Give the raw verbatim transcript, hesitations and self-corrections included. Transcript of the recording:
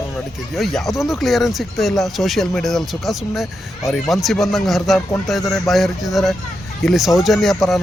ನಡೀತಿದೆಯೋ ಯಾವುದೊಂದು ಕ್ಲಿಯರೆನ್ಸ್ ಸಿಗ್ತಾ ಇಲ್ಲ. ಸೋಷಿಯಲ್ ಮೀಡಿಯಾದಲ್ಲಿ ಸುಖ ಸುಮ್ಮನೆ ಅವ್ರಿಗೆ ಮನ್ಸಿಗೆ ಬಂದಂಗೆ ಹರಿದಾಡ್ಕೊಳ್ತಾ ಇದ್ದಾರೆ, ಬಾಯಿ ಹರಿತಿದ್ದಾರೆ. ಇಲ್ಲಿ ಸೌಜನ್ಯ ಪರ.